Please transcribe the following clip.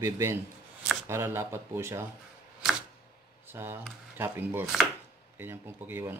Ibibend para lapat po siya sa chopping board. Ganyan pong paghiwa.